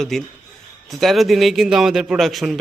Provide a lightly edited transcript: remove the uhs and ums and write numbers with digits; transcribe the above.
দিন। তো 13 দিনেই কিন্তু আমাদের প্রোডাকশন।